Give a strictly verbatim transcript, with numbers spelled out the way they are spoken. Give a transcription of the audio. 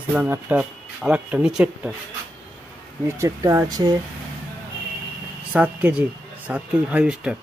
আসলাম একটা আর একটা নিচেরটা, নিচেরটা আছে সাত কেজি, সাত KG five star.